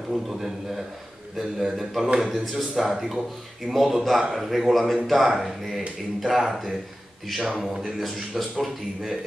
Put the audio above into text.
Appunto del pallone tensiostatico, in modo da regolamentare le entrate, diciamo, delle società sportive.